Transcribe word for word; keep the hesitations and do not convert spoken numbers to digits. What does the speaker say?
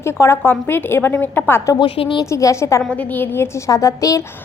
করা কমপ্লিট। এবার আমি একটা পাত্র বসিয়ে নিয়েছি গ্যাসে, তার মধ্যে দিয়ে দিয়েছি সাদা তেল।